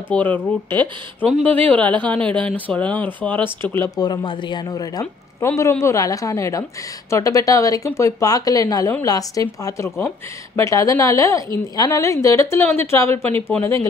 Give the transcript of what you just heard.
போகிற ரூட்டு ரொம்பவே ஒரு அழகான இடம்னு சொல்லலாம். ஒரு ஃபாரஸ்ட்டுக்குள்ளே போகிற மாதிரியான ஒரு இடம். ரொம்ப ரொம்ப ஒரு அழகான இடம். தொட்டபெட்டா வரைக்கும் போய் பார்க்கலனாலும் லாஸ்ட் டைம் பார்த்துருக்கோம். பட் ஆனாலும் இந்த இடத்துல வந்து ட்ராவல் பண்ணி போனது எங்களுக்கு.